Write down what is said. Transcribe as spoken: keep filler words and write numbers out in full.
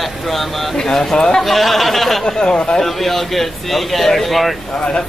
Drama. Uh-huh. All right. It'll be all good. See you guys. Thanks, Mark. All right. Have